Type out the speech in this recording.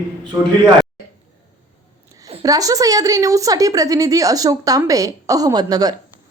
शोधलेली आहे. राष्ट्र सह्याद्री न्यूजसाठी प्रतिनिधी अशोक तांबे, अहमदनगर.